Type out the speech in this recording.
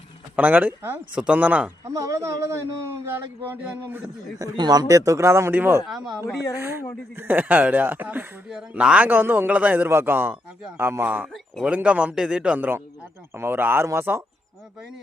பனங்காடு சுத்தம் தானா? ஆமா, அவ்வளோதான் அவ்வளோதான். இன்னும் வேலைக்கு போக வேண்டியது முடிஞ்சு. மம்டியை தூக்குனா தான் முடியுமோ? ஆமா ஆமா. அப்படியா? ஆமா, கொடி இறங்க. நாங்கள் வந்து உங்களை தான் எதிர்பார்க்கோம். அப்படியா? ஆமாம், ஒழுங்கா மம்டியை தூக்கிட்டு வந்துடும். ஆட்டம். ஆமாம், ஒரு 6 மாதம். பையனி.